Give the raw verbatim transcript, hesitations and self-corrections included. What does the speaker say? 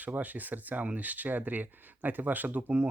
Ваші серця, вони щедрі. Знаєте, ваша допомога.